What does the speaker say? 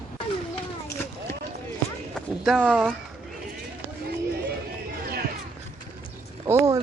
Да. Ой.